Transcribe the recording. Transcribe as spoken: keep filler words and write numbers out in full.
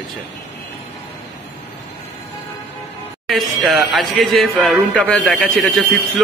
আজকে যে রুমটা আপনাদের দেখাচ্ছি এটা হচ্ছে ফিফথ ফ্লোর।